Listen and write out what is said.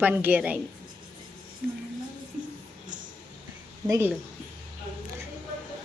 પણ ઘેર આવીને નહીં લો.